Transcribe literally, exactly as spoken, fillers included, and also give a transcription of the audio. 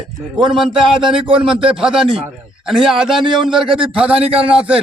कोण म्हणतंय अदानी, कोण म्हणतंय फदानी. आणि ही अदानी येऊन जर कधी फदानी करणार असेल.